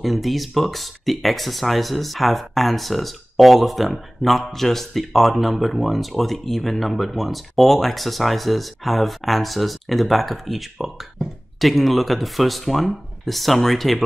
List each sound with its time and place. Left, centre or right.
0.0 s speech: centre